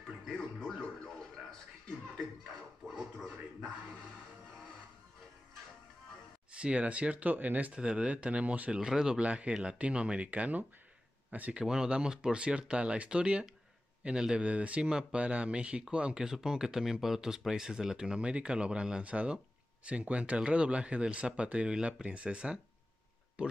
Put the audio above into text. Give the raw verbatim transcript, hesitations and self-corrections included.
Primero no lo logras, inténtalo por otro drenaje. Sí, era cierto, en este D V D tenemos el redoblaje latinoamericano. Así que bueno, damos por cierta la historia en el D V D de Cima para México, aunque supongo que también para otros países de Latinoamérica lo habrán lanzado. Se encuentra el redoblaje del Zapatero y la Princesa. Por